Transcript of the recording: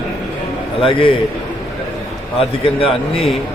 అలాగే ఆర్థికంగా అన్ని.